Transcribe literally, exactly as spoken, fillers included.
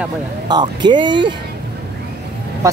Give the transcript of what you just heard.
Okay.